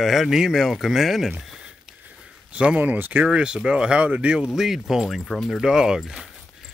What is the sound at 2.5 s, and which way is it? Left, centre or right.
Speech, right.